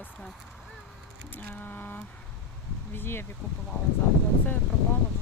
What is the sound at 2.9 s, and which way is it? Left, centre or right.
Speech, left.